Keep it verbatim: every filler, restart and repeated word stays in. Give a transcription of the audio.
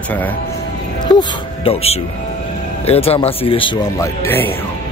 Time. Oof, dope shoe. Every time I see this shoe, I'm like, damn.